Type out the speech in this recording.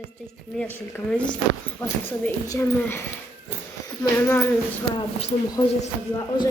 Z tej strony ja, czyli kamerzysta. Właśnie sobie idziemy. Moja mama mi wysłała, bo w samochodzie zostawiła orzech.